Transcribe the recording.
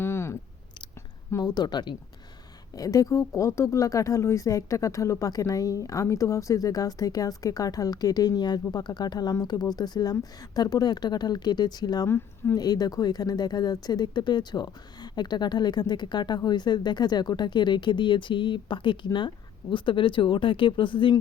Mouth watering. দেখো কতগুলা কাঁঠাল হয়েছে, একটা কাঁঠালও পাকে নাই। আমি তো ভাবছি যে গাছ থেকে আজকে কাঁঠাল কেটেই নিয়ে আসবো, পাকা কাঁঠাল, আম্মুকে বলতেছিলাম। তারপরে একটা কাঁঠাল কেটেছিলাম। এই দেখো এখানে দেখা যাচ্ছে, দেখতে পেয়েছো? একটা কাঁঠাল এখান থেকে কাটা হয়েছে। দেখা যাক ওটাকে রেখে দিয়েছি পাকে কিনা, বুঝতে পেরেছো? ওটাকে প্রসেসিং।